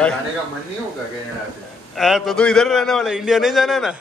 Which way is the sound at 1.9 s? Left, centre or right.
Centre.